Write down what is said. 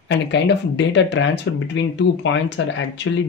And kind of data transfer between 2 points are actually